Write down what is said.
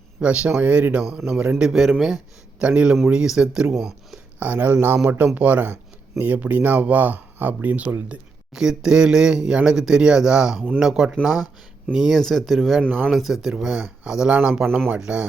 விஷம் ஏறிடும், நம்ம ரெண்டு பேருமே தண்ணியில் மூழ்கி செத்துருவோம். அதனால் நான் மட்டும் போகிறேன், நீ எப்படின்னா வா அப்படின்னு சொல்லுது. தேள், எனக்கு தெரியாதா, உன்னை கொட்டினா நீயும் செத்துருவ நானும் செத்துருவேன், அதெல்லாம் நான் பண்ண மாட்டேன்.